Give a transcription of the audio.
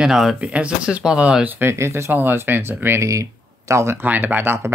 You know, because this is one of those things that really doesn't kind of add up.